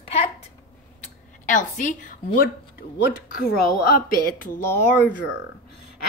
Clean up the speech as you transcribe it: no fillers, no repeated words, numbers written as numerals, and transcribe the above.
Pet Elsie would grow a bit larger.